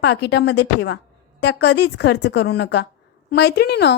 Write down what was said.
पाकिटामध्ये ठेवा, त्या कधीच खर्च करू नका. मैत्रिणीनो.